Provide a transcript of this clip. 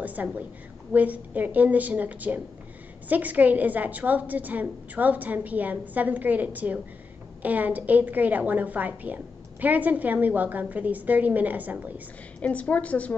Assembly in the Chinook Gym. Sixth grade is at 12 to 10, 12:10 p.m., seventh grade at 2, and eighth grade at 1:05 p.m. Parents and family welcome for these 30-minute assemblies. In sports this